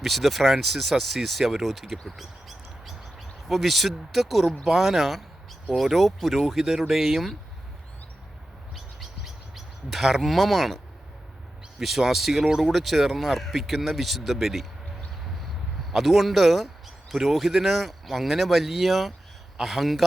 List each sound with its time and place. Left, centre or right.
0.0 s speech: centre
8.7 s chirp: centre
11.8 s speech: centre
12.5 s speech: centre
12.7 s speech: centre